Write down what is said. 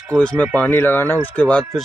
को इसमें पानी लगाना है, उसके बाद फिर।